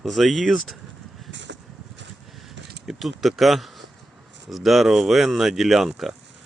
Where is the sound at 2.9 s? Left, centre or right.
Centre.